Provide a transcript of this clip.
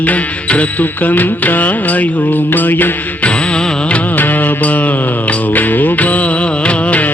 బ్రతుకంతాయోమయం బాబా ఓ బాబా.